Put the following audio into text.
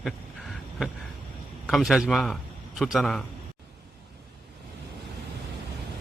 감시하지 마. 줬잖아.